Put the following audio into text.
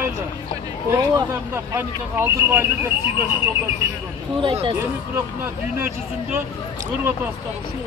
Ооба. Мындай паникага алдырбайлы деп сүйлөшүп жолдор жүргүзүп. Туура айтасыз. Эми бирок мына дүйнө жүзүндө көрүп атасыздар ушул.